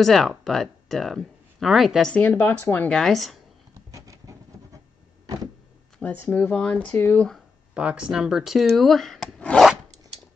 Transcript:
Out. But all right, that's the end of box one, guys. Let's move on to box number two.